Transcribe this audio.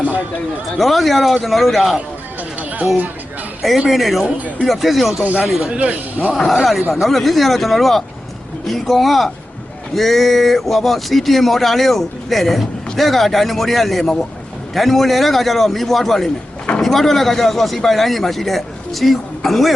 လောလောဆယ်ကတော့ကျွန်တော်တို့ဒါဟိုအေးပေးနေတော့ပြီးတော့ဖြစ်စဉ်ကိုစုံစမ်းနေတော့နော်အဲ့ဒါလေးပါ။နောက်ပြီးတော့ဖြစ်စဉ်ကတော့ကျွန်တော်တို့ကဒီကောင်ကရေဟိုပါပေါ့စီတင်မော်တာလေးကိုလှည့်တယ်။လှည့်ကဒိုင်နမိုတွေကလဲမှာပေါ့။ဒိုင်နမိုလဲတဲ့ခါကျတော့မီးပွားထွက်လိမ့်မယ်။မီးပွားထွက်တဲ့ခါကျတော့ဆိုစီပိုင်လိုင်းတွေမှာရှိတဲ့စီအငွေ့။